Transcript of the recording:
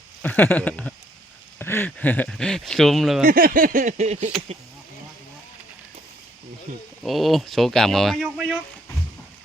ซุ่มเลยวะ โอ้ โชว์กล้ามเขาวะ มายก มายก